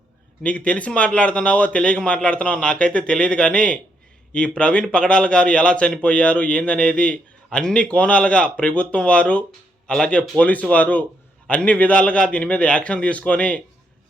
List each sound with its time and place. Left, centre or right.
0.4 s a man's voice: left
10.4 s a man's voice: left
11.9 s a man's voice: left
12.5 s a man's voice: left